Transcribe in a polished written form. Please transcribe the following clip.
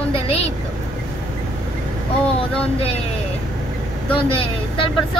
Un delito. O donde tal persona.